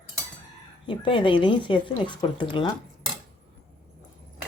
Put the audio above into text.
இப்போ இதையும் சேர்த்து மிக்ஸ் கொடுத்துக்கலாம்.